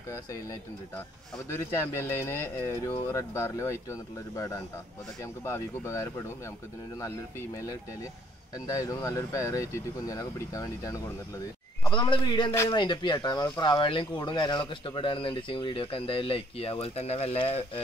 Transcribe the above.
ഒക്കെ സെയിലിനായിട്ടുണ്ട് കേട്ടോ. അപ്പോൾ ഇതൊരു ചാമ്പ്യൻ ലൈന് ഒരു റെഡ് ബാറിൽ വൈറ്റ് വന്നിട്ടുള്ള ഒരു ബേർഡാണ് കേട്ടോ. അപ്പോൾ അതൊക്കെ നമുക്ക് ഭാവിക്ക് ഉപകാരപ്പെടും. നമുക്ക് ഇതിനൊരു നല്ലൊരു ഫീമെയിലിനെ കിട്ടിയാൽ എന്തായാലും നല്ലൊരു പെയർ ഏറ്റിട്ട് കുഞ്ഞിനൊക്കെ പിടിക്കാൻ വേണ്ടിയിട്ടാണ് കൊടുത്തിട്ടുള്ളത്. അപ്പോൾ നമ്മൾ വീഡിയോ എന്തായാലും വൈൻഡപ്പ് ചെയ്യാം കേട്ടോ. നമ്മൾ പ്രാവളിയും കൂടും കാര്യങ്ങളൊക്കെ ഇഷ്ടപ്പെടുകയാണെന്നുണ്ടെങ്കിൽ വീഡിയോ ഒക്കെ എന്തായാലും ലൈക്ക് ചെയ്യുക. അതുപോലെ തന്നെ വല്ല